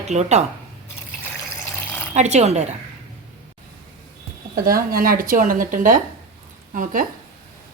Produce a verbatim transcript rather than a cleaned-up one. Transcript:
കേട്ടോ, അടിച്ചു കൊണ്ടുവരാം. അപ്പോൾ ഇതാ ഞാൻ അടിച്ചു കൊണ്ടുവന്നിട്ടുണ്ട്. നമുക്ക്.